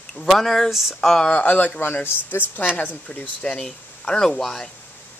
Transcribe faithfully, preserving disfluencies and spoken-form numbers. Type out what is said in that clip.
Runners are, I like runners. This plant hasn't produced any. I don't know why.